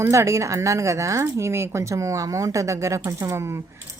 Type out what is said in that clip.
ముందు అడిగిన అన్నాను కదా, ఈమె కొంచెము అమౌంట్ దగ్గర కొంచెం.